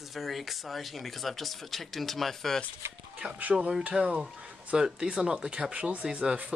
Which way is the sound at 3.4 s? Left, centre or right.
Right.